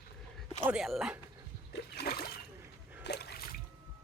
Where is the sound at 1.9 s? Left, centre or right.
Left.